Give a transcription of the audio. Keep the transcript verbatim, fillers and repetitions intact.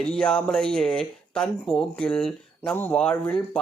தெரியாமலேயே தன் போக்கில் நம் வாழ்வில்.